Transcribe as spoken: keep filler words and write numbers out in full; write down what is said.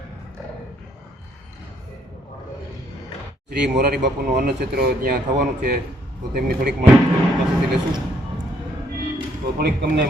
શ્રી મોરારી બાપુનું અન્નક્ષેત્ર ત્યાં થવાનું છે, તો તેમની થોડીક માહિતી તેમની પાસેથી લેશું. તો થોડીક તમને.